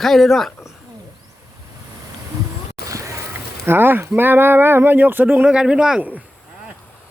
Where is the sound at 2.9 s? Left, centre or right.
Right.